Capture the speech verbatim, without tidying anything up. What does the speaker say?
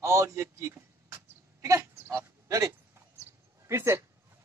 और ये किक, ठीक है। रेडी, फिर से।